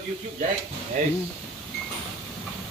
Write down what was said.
YouTube, Jack. Yes.